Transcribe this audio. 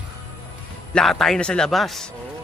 Lahat tayo na sa labas.